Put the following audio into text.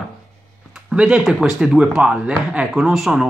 Vedete queste due palle? Ecco, non sono